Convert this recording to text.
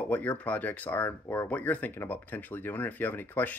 What your projects are or what you're thinking about potentially doing, and if you have any questions.